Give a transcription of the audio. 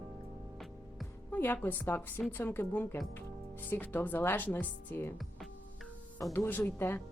Ну, якось так. Всім цьомки-бумки. Всі, хто в залежності, одужуйте.